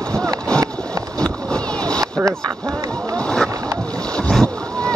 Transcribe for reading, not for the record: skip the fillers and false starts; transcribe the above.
We're gonna.